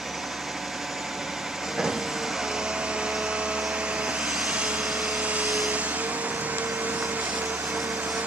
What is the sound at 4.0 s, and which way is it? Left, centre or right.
Vehicle, centre.